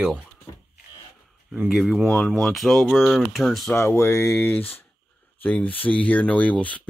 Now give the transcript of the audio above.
And give you one once over and turn sideways so you can see, hear no evil, speak.